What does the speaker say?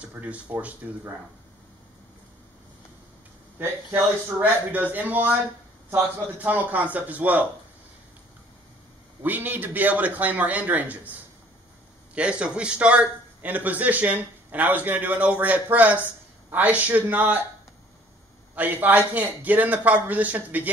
To produce force through the ground. Okay, Kelly Surrett, who does MWOD, talks about the tunnel concept as well. We need to be able to claim our end ranges. Okay, so if we start in a position and I was going to do an overhead press, I should not, like if I can't get in the proper position at the beginning,